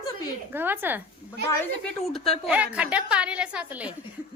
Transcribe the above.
पीठ. गव्हाचं. डाळीचं पीठ उठतंय. ए, खड्ड्यात पाणी लय साचलंय.